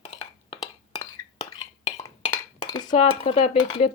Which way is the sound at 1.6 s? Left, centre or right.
Left.